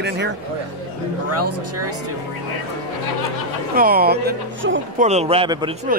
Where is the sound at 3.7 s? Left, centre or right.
Centre.